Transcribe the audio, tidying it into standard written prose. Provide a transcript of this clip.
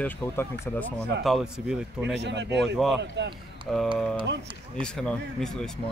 Teška utakmica, da smo na tablici bili tu negdje na bod 2. Iskreno mislili smo